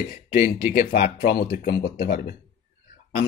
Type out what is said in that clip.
ট্রেনটিকে platform অতিক্রম করতে পারবে।